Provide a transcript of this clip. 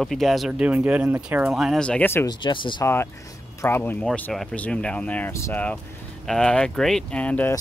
Hope you guys are doing good in the Carolinas. I guess it was just as hot, probably more so, I presume, down there. So great, and